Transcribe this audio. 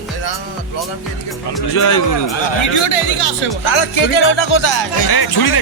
জয় গুরু। ভিডিওটা এদিকে আসে। তাহলে কেকের ওটা কোথায়? ছুরি।